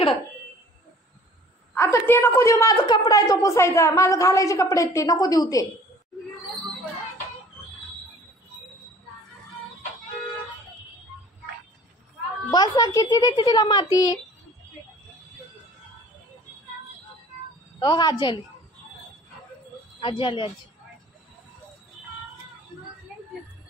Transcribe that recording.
आता ते नको देऊ, माझा कपडा आहे तो पुसायचा, माझं घालायचे कपडे आहेत ते नको देऊ ते. बस ना, किती देते तिला माती. ओ आजी आली, आजी आली, आजी.